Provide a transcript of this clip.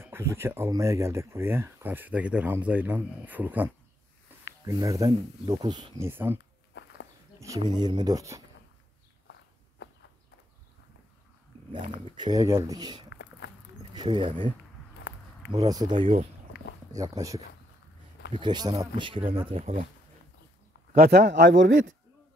Kuzu almaya geldik buraya. Karşıdakiler Hamza ile Furkan. Günlerden 9 Nisan 2024. Yani bu köye geldik. Köy evi. Burası da yol. Yaklaşık Bükreş'ten 60 kilometre falan. Gata, Ayvorbit.